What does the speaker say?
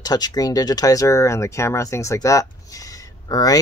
Touchscreen digitizer and the camera, things like that.